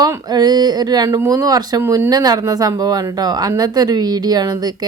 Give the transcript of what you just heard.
ഒരു 2-3 വർഷം മുന്നേ നടന്ന സംഭവമാണ് കേട്ടോ. അന്നത്തെ ഒരു വീഡിയോ ആണിത്.